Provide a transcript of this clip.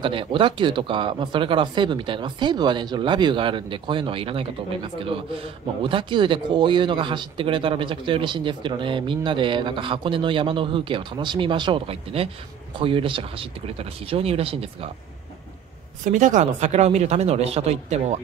かね、小田急とか、それから西武みたいな、西武はね、ちょっとラビューがあるんで、こういうのはいらないかと思いますけど、小田急でこういうのが走ってくれたらめちゃくちゃ嬉しいんですけどね、みんなでなんか箱根の山の風景を楽しみましょうとか言ってね、こういう列車が走ってくれたら非常に嬉しいんですが。隅田川の桜を見るための列車といっても、